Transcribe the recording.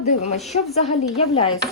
Дивимося, що взагалі являє.